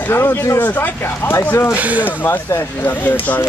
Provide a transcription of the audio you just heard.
I still don't see those mustaches up there, Carter.